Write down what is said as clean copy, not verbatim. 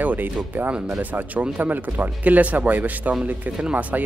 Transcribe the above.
ወደ ኢትዮጵያ መመለሳቸውም ተመልክቷል። ግለሰቧ የበሽታው ምልክትን ማሳየት